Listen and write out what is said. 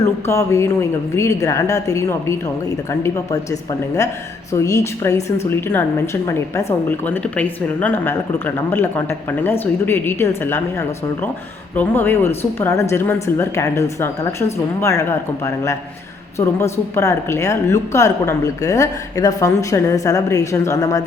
லுக்காக வேணும், எங்கள் வீடு கிராண்டாக தெரியணும் அப்படின்றவங்க இதை கண்டிப்பாக பர்ச்சேஸ் பண்ணுங்கள். ஸோ ஈச் ப்ரைஸ்ன்னு சொல்லிட்டு நான் மென்ஷன் பண்ணியிருப்பேன். ஸோ உங்களுக்கு வந்துட்டு ப்ரைஸ் வேணும்னா நான் மேலே கொடுக்குற நம்பரில் காண்டாக்ட் பண்ணுங்கள். ஸோ இதோடைய டீட்டெயில்ஸ் எல்லாமே நாங்கள் சொல்கிறோம். ரொம்பவே ஒரு சூப்பரான German silver candles தான். கலெக்ஷன்ஸ் ரொம்ப அழகாக இருக்கும் பாருங்களேன். ஸோ ரொம்ப சூப்பராக இருக்கு இல்லையா? லுக்காக இருக்கும் நம்மளுக்கு. ஏதாவது ஃபங்க்ஷனு, செலப்ரேஷன்ஸ் அந்த மாதிரி.